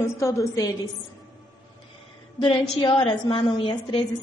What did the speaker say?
Todos eles. Durante horas, Manon e as 13.